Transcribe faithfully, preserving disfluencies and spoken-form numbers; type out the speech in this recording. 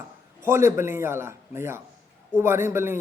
ဟောလစ်ပလင်းရလားမရအိုဗာတင်းပလင်း။